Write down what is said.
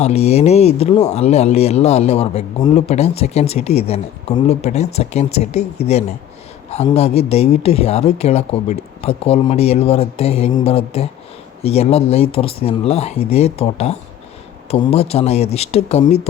ಅಲ್ಲಿ ಏನೇ ಇದ್ರೂ ಅಲ್ಲೇ, ಅಲ್ಲಿ ಎಲ್ಲ ಅಲ್ಲೇ ಬರ್ಬೇಕು. ಗುಂಡ್ಲುಪೇಟೆ ಸೆಕೆಂಡ್ ಸಿಟಿ ಇದೇನೆ, ಗುಂಡ್ಲುಪೇಟೆ ಸೆಕೆಂಡ್ ಸಿಟಿ ಇದೇನೆ. ಹಾಗಾಗಿ ದಯವಿಟ್ಟು ಯಾರೂ ಕೇಳೋಕೆ ಹೋಗ್ಬೇಡಿ. ಕಾಲ್ ಮಾಡಿ ಎಲ್ಲಿ ಬರುತ್ತೆ, ಹೆಂಗೆ ಬರುತ್ತೆ, ಈಗೆಲ್ಲ ಲೈವ್ ತೋರಿಸ್ತೀನಲ್ಲ, ಇದೇ ತೋಟ ತುಂಬ ಚೆನ್ನಾಗಿದೆ. ಇಷ್ಟು ಕಮ್ಮಿ.